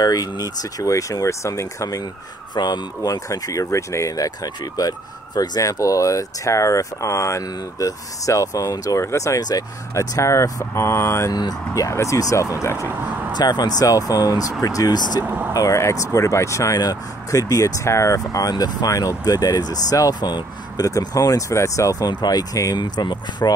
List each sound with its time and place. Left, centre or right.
0.0 s speech: left
2.5 s speech: left
5.6 s speech: left
9.4 s speech: left
9.9 s speech: left
11.3 s speech: left
13.4 s speech: left
15.1 s speech: right
15.5 s speech: left
22.1 s speech: left